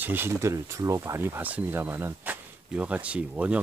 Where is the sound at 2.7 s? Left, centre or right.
Centre.